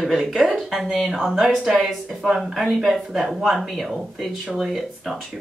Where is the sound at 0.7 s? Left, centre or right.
Centre.